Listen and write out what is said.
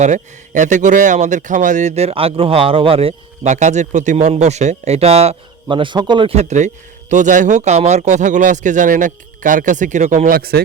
পারে। এতে করে আমাদের খামারিদের আগ্রহ আরও বাড়ে বা কাজের প্রতি মন বসে, এটা মানে সকলের ক্ষেত্রেই। তো যাই হোক, আমার কথাগুলো আজকে জানি না কার কাছে কীরকম লাগছে।